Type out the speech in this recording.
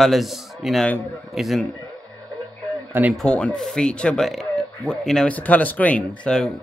Colors, you know, isn't an important feature, but you know, it's a color screen, so.